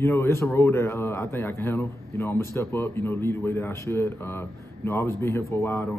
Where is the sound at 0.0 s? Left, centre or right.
Centre.